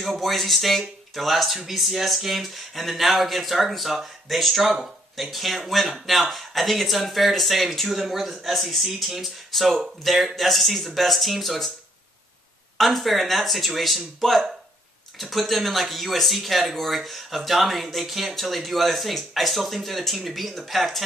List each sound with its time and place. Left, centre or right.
0.0 s speech: centre
12.7 s speech: centre